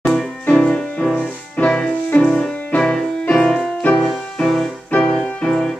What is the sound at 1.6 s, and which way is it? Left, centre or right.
Music, centre.